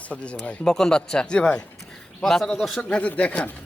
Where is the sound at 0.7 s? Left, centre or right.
Centre.